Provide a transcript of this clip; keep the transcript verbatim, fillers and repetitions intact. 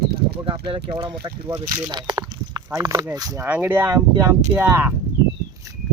हा बघा, आपल्याला केवढा मोठा किरवा भेटलेला आहे. साईज बघा याची. आंगड्या आमट्या आमट्या.